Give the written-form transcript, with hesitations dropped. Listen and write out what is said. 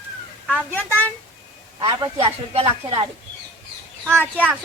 આવજો તાન. હા, પછી 400 રૂપિયા લાગશે દાડી. હા, 400.